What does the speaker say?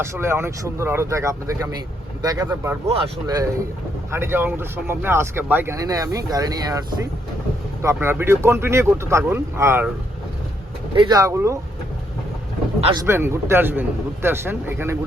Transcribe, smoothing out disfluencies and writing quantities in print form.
আসলে অনেক সুন্দর আরো জায়গা আপনাদেরকে আমি দেখাতে পারবো। আসলে হাঁটে যাওয়ার মতো সম্ভব না, আজকে বাইক আনি নাই, আমি গাড়ি নিয়ে আসছি। তো আপনারা ভিডিও কন্টিনিউ করতে থাকুন। আর এই জায়গাগুলো আসবেন, ঘুরতে আসবেন, ঘুরতে আসেন এখানে।